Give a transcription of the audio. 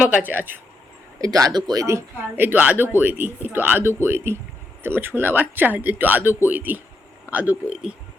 আমার কাছে আছো, একটু আদর করে দিই, একটু আদর করে দিই, একটু আদর করে দিই। তোমার সোনা বাচ্চা, একটু আদর করে দিই, আদর করে দিই।